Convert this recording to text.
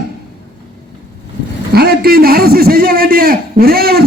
அதற்கு இந்த அரசு செய்ய வேண்டிய ஒரே ஒரு